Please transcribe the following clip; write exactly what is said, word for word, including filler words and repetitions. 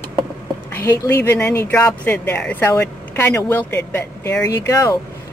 I hate leaving any drops in there, so it kind of wilted, but there you go.